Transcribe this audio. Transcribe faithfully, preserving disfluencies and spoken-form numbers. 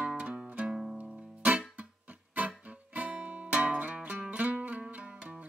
(no speech)